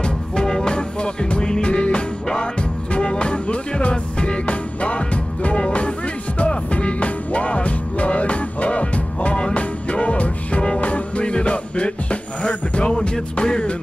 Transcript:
For fucking weenie. Big rock tour. Look at us. Big lock door. Free stuff. We wash blood up on your shore. Clean it up, bitch. I heard the going gets weird.